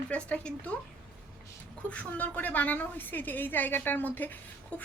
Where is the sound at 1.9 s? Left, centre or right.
Left.